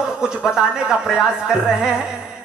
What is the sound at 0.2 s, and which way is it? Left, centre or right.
A man's voice, centre.